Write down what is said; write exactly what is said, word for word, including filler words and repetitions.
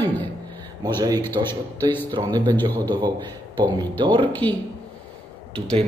Może i ktoś od tej strony będzie hodował pomidorki. Tutaj.